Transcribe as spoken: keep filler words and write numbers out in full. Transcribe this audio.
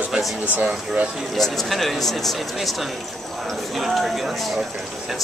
Making the sound direct. It's, it's kind of it's, it's, it's based on uh, fluid turbulence. Okay. And